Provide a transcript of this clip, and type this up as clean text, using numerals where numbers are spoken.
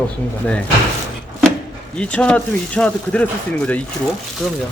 없습니다. 네. 2000와트면 2000와트 그대로 쓸 수 있는 거죠, 2kW. 그럼요.